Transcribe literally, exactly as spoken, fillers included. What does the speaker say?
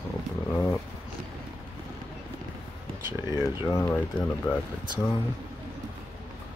Open it up. Get your ear dry right there in the back of the tongue.